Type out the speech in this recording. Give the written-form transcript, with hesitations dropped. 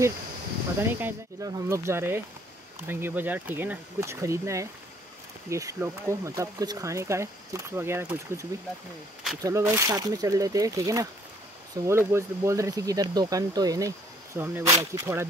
फिर पता नहीं कहाँ जाए। फिलहाल हम लोग जा रहे हैं डंगी बाज़ार, ठीक है ना, कुछ ख़रीदना है गेस्ट लोग को, मतलब कुछ खाने का है, चिप्स वगैरह कुछ कुछ भी। तो चलो भाई साथ में चल लेते हैं, ठीक है ना। तो वो लोग बोल रहे थे कि इधर दुकान तो है नहीं, तो हमने बोला कि थोड़ा।